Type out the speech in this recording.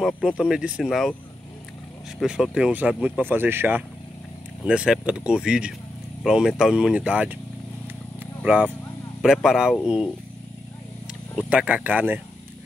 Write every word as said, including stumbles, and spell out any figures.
Uma planta medicinal, o pessoal tem usado muito para fazer chá nessa época do Covid, para aumentar a imunidade, para preparar o, o tacacá, né?